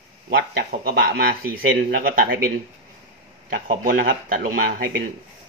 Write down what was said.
วัดจากขอบกระบะมา4 เซนแล้วก็ตัดให้เป็น จากขอบบนนะครับ ตัดลงมาให้เป็น